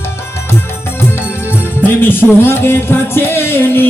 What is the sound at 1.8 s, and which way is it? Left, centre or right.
Speech, left.